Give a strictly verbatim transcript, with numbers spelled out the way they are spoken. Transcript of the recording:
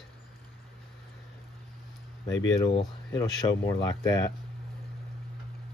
Maybe it'll it'll show more like that.